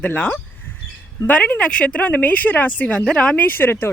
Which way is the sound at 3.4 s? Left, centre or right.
Left.